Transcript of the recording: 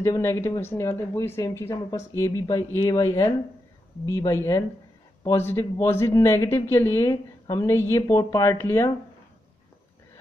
Negative कैसे निकालते हैं, वही सेम चीज़ है हमारे पास, A B by A by L, B by L। Positive negative के लिए हमने ये पार्ट लिया।